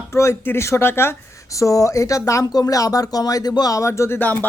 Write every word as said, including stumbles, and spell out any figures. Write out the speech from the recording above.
মাত্র একত্রিশশো টাকা। সো এটার দাম কমলে আবার কমাই দেবো, আবার যদি দাম।